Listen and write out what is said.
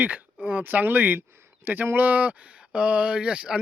पीक चांगलं येईल. त्याच्यामुळं यश आणि.